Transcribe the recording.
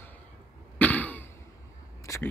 Excuse.